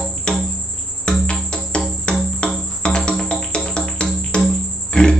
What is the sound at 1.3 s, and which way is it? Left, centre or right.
Music, centre.